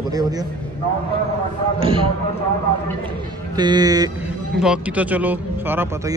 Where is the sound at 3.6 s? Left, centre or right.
Centre.